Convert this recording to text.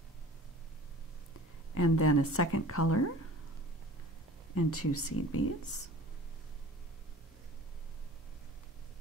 And then a second color and 2 seed beads.